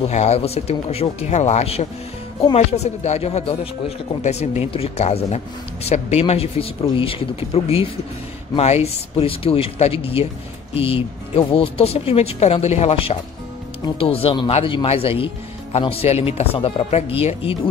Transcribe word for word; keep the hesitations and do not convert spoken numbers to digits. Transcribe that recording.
Real é você ter um cachorro que relaxa com mais facilidade ao redor das coisas que acontecem dentro de casa, né? Isso é bem mais difícil pro Whisky do que pro Gif, mas por isso que o Whisky tá de guia e eu vou, tô simplesmente esperando ele relaxar. Não tô usando nada demais aí, a não ser a limitação da própria guia e o